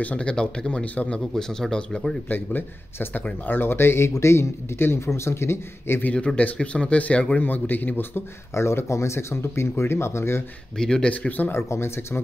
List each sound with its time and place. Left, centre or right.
0.0 s a man's voice: left
0.9 s a man's voice: left
1.3 s speech: centre
2.2 s speech: left
4.2 s speech: left
6.1 s a man's voice: left
8.5 s speech: left
10.8 s speech: centre
11.1 s speech: left
11.5 s speech: left